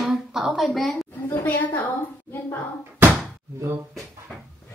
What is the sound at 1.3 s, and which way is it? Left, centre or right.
Speech, left.